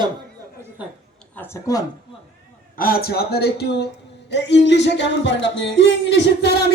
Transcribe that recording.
আচ্ছা কোন? আচ্ছা, আপনার একটু ইংলিশে কেমন পারেন আপনি? ইংলিশে স্যার আমি।